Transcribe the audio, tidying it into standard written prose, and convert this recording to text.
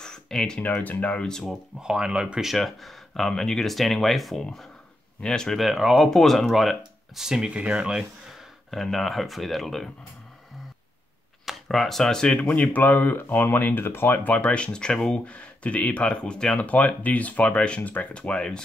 antinodes and nodes, or high and low pressure, and you get a standing waveform. Yeah, it's really bad. I'll pause it and write it semi-coherently, and hopefully that'll do. Right, so I said when you blow on one end of the pipe, vibrations travel through the air particles down the pipe. These vibrations, brackets waves,